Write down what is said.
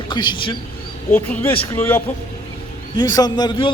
Kış için 35 kilo yapıp insanlar diyor.